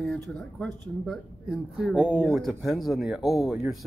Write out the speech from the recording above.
Answer that question, but in theory, Oh, it yes. depends on the. Oh, you're